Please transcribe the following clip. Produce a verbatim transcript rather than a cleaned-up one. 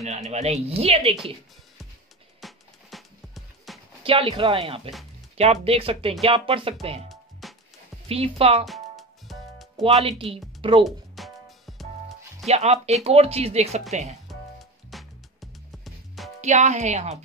आने वाले हैं। ये देखिए क्या लिख रहा है यहाँ पे, क्या आप देख सकते हैं, क्या आप पढ़ सकते हैं? FIFA quality pro. क्या आप एक और चीज देख सकते हैं, क्या है यहाँ पे?